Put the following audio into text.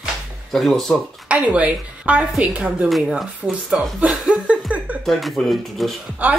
It's like it was soft. Anyway, I think I'm the winner. Full stop. Thank you for your introduction. I